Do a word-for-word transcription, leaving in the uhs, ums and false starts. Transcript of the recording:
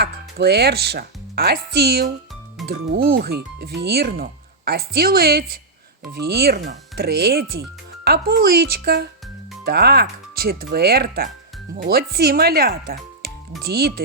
Перша. А стіл? Другий, вірно. А стілець? Вірно, третій. А поличка? Так, четверта. Молодці, малята. Діти.